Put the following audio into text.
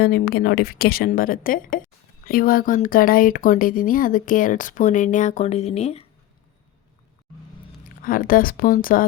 ನಿಮಗೆ ನೋಟಿಫಿಕೇಷನ್ ಬರುತ್ತೆ. ಇವಾಗ ಒಂದು ಕಡಾಯಿ ಇಟ್ಕೊಂಡಿದ್ದೀನಿ, ಅದಕ್ಕೆ 2 ಸ್ಪೂನ್ ಎಣ್ಣೆ ಹಾಕ್ಕೊಂಡಿದ್ದೀನಿ, ಅರ್ಧ ಸ್ಪೂನ್.